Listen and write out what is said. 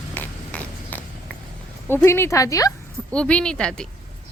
ઊભી નહીં થતી હો, ઊભી નહીં થતી.